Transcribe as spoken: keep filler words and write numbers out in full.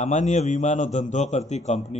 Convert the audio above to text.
સામાન્ય વીમાનો ધંધો કરતી કંપની.